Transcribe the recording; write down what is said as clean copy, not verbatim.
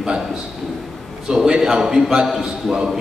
Back to school. So when I'll be back to school, I'll be